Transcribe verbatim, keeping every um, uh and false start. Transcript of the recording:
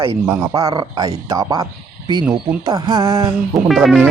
Mga par ay dapat pinupuntahan. Pupunta kami.